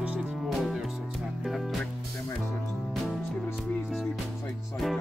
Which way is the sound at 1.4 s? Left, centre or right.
Centre.